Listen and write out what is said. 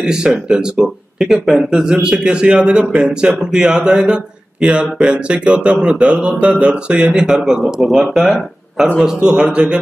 इस सेंटेंस को, ठीक है। पैंथिज्म से कैसे याद आएगा? पेन से अपन को याद आएगा कि यार पेन से क्या होता है, अपना दर्द होता है, दर्द से यानी हर भगवान का है, हर वस्तु हर जगह।